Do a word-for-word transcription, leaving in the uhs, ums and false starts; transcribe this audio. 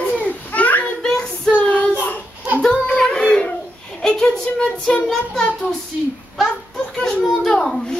Une berceuse dans mon lit et que tu me tiennes la tête aussi, pour que je m'endorme.